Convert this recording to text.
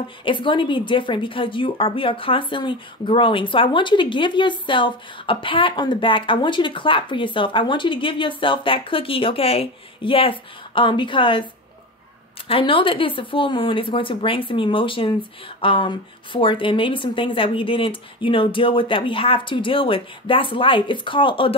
It's going to be different because we are constantly growing. So I want you to give yourself a pat on the back. I want you to clap for yourself. I want you to give yourself that cookie, okay? Yes, because I know that this full moon is going to bring some emotions forth and maybe some things that we didn't, you know, deal with that we have to deal with. That's life. It's called